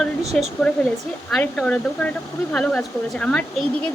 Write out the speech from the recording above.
Already শেষ করে ফেলেছি, আরেকটা অর্ডার দেবো, কারণ এটা খুবই ভালো কাজ করেছে আমার এই দিকে।